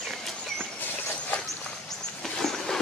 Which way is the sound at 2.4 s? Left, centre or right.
Centre.